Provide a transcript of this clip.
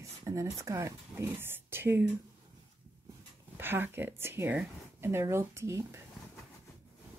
And then it's got these two pockets here, and they're real deep.